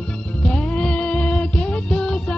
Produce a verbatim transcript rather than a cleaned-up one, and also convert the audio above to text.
ከቅዱሳን።